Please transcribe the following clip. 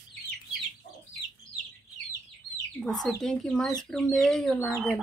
Você tem que ir mais pro meio lá, galinha.